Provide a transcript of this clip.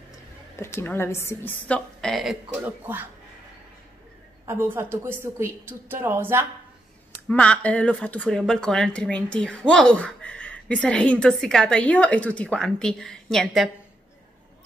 Per chi non l'avesse visto, eccolo qua. Avevo fatto questo qui tutto rosa, ma l'ho fatto fuori al balcone, altrimenti, wow, mi sarei intossicata io e tutti quanti. Niente.